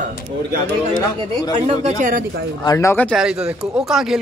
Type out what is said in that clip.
और क्या करो मेरा? अर्णव का चेहरा दिखाओ। अर्णव का चेहरा ही तो देखो, वो कहाँ खेल।